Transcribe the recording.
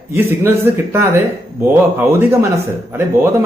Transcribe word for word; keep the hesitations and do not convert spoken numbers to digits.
ഈ സിഗ്നൽസ് കിട്ടാതെ ബോ- ഭൗതിക മനസ്സ്, അല്ലെ ബോധ.